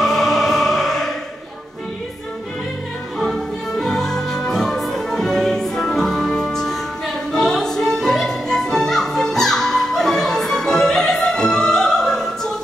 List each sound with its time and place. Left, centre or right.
0.0 s music: centre
3.2 s music: centre